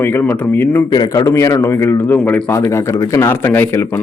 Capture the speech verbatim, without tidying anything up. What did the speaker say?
நோய்கள் மற்றும் இன்னும் பிற கடுமையான நோய்களிலிருந்து உங்களை பாதுகாக்கிறதுக்கு நார்த்தங்காய் ஹெல்ப் பண்ணும்.